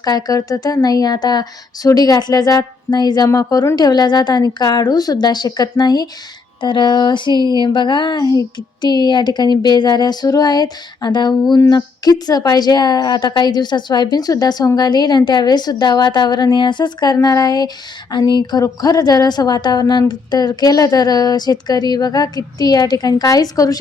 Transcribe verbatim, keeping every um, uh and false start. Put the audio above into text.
काय करतं तर नाही आता सुडी घातल्या जात नाही, जमा करून ठेवल्या जात आणि काढूसुद्धा शकत नाही. तर अशी बघा हे किती या ठिकाणी बेजाऱ्या सुरू आहेत. आता ऊन नक्कीच पाहिजे. आता काही दिवसात सोयाबीनसुद्धा सोंगायला येईल आणि त्यावेळेससुद्धा वातावरण हे असंच करणार आहे. आणि खरोखर जर असं वातावरण तर केलं तर शेतकरी बघा किती या ठिकाणी काहीच करू.